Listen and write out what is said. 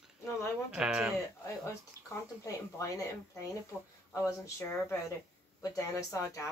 No, I wanted to. I was contemplating buying it and playing it, but I wasn't sure about it. But then I saw Gavin.